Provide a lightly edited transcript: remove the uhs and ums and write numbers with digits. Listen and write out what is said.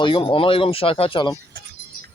Ona uygun bir şarkı açalım.